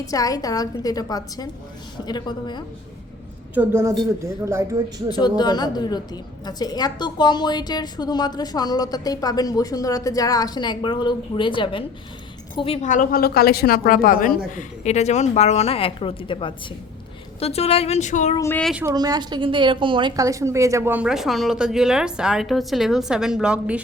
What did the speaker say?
চাই তারা কিন্তু এটা পাচ্ছেন। এটা কত ভাইয়া? 14 আনা 2 রতি, এটা লাইট ওয়েট। 14 আনা 2 রতি। আচ্ছা, এত কম ওয়েটের শুধুমাত্র স্বর্ণলতাতেই পাবেন। বসুন্ধরাতে যারা আসেন একবার হলেও ঘুরে যাবেন, খুবই ভালো ভালো কালেকশন আপনারা পাবেন। এটা যেমন 12 আনা 1 রতিতে পাচ্ছি। তো চলে আসবেন শোরুমে। শোরুমে আসলে কিন্তু এরকম অনেক কালেকশন পেয়ে যাবো আমরা স্বর্ণলতা জুয়েলার্স। আর এটা হচ্ছে level 7 block D.